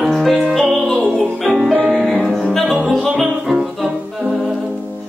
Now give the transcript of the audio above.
Is for the woman made, and the woman for the man.